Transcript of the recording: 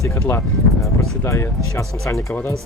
Котла просідає з часом сальникова вода.